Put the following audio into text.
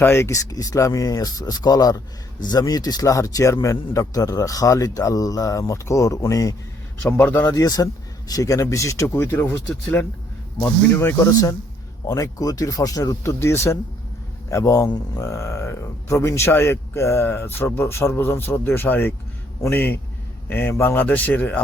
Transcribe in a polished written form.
শায়েখ ইসলামী scholar জামিয়ত ইসলাহার chairman doctor Khalid আল মতকোর উনি সম্বর্ধনা দিয়েছেন। সেখানে বিশিষ্ট কুয়েতিরা উপস্থিত ছিলেন, মত বিনিময় করেছেন, অনেক কুয়েতির প্রশ্নের উত্তর দিয়েছেন এবং প্রবীণ শায়েখ, সর্বজন শ্রদ্ধেয় শায়েখ, উনি বাংলাদেশের।